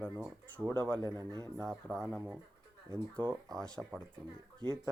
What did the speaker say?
చూడవలెనని నా ప్రాణము ఎంతో ఆశపడుతుంది. కీర్తన.